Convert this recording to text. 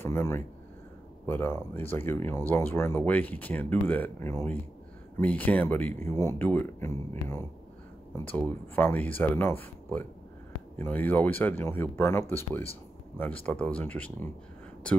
From memory. But he's like, you know, as long as we're in the way, he can't do that. You know, I mean, he can, but he won't do it, and, you know, until finally he's had enough. But, you know, he's always said, you know, he'll burn up this place. And I just thought that was interesting too.